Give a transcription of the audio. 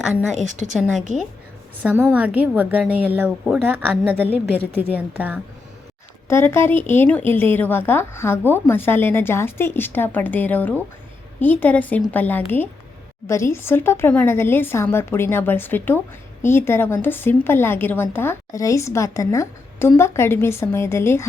ಅನ್ನ ಎಷ್ಟು ಚೆನ್ನಾಗಿ ಸಮವಾಗಿ ಒಗ್ಗರಣೆ ಎಲ್ಲವೂ ಕೂಡ ಅನ್ನದಲ್ಲಿ ಬೆರೆತಿದೆ ಅಂತ. ತರಕಾರಿ ಏನೂ ಇಲ್ಲದೆ ಇರುವಾಗ ಹಾಗೂ ಮಸಾಲೆನ ಜಾಸ್ತಿ ಇಷ್ಟಪಡದೇ ಇರೋರು ಈ ಥರ ಸಿಂಪಲ್ಲಾಗಿ ಬರೀ ಸ್ವಲ್ಪ ಪ್ರಮಾಣದಲ್ಲಿ ಸಾಂಬಾರು ಪುಡಿನ ಬಳಸ್ಬಿಟ್ಟು ಈ ಥರ ಒಂದು ಸಿಂಪಲ್ ಆಗಿರುವಂತಹ ರೈಸ್ ಬಾತನ್ನು ತುಂಬ ಕಡಿಮೆ ಸಮಯದಲ್ಲಿ.